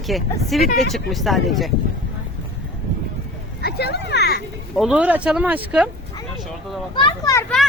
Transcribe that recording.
Ki. Sivit de çıkmış sadece. Açalım mı? Olur, açalım aşkım. Bak var bak.